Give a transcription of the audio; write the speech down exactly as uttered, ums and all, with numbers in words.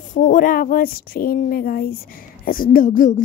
Four hours train में guys, ऐसे।